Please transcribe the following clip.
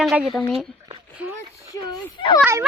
กันอยู่ตรงนี้ สวย